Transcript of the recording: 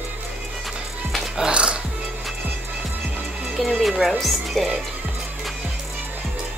Ugh. I'm gonna be roasted.